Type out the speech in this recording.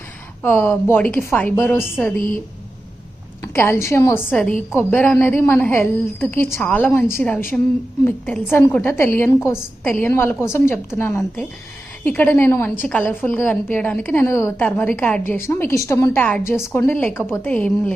బాడీకి ఫైబర్ వస్తుంది, కాల్షియం వస్తుంది. కొబ్బరి అనేది మన హెల్త్కి చాలా మంచిది. ఆ విషయం మీకు తెలుసు అనుకుంటా, తెలియని వాళ్ళ కోసం చెప్తున్నాను అంతే. ఇక్కడ నేను మంచి కలర్ఫుల్గా కనిపించడానికి నేను టర్మరిక్ యాడ్ చేసిన. మీకు ఇష్టం ఉంటే యాడ్ చేసుకోండి, లేకపోతే ఏం లేదు.